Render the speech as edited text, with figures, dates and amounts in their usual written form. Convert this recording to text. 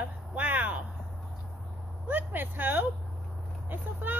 Wow. Look, Miss Hope. It's a flower.